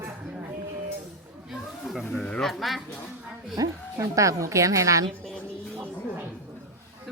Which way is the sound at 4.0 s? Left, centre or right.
Right.